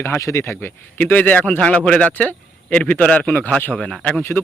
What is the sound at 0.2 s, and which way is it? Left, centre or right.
Speech, left.